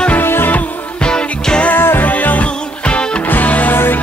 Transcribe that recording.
Carry on, you carry on.